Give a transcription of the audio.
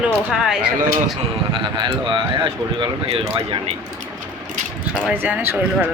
Hi. Hello hello, hi. শরীর ভালো না, সবাই জানে। সবাই জানে শরীর ভালো।